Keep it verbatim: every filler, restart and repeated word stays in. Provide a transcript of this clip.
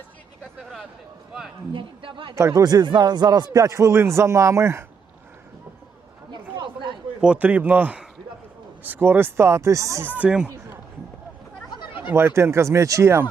Так, друзі, зна- зараз п'ять хвилин за нами. Потрібно скористатись цим. Войтенко з м'ячем.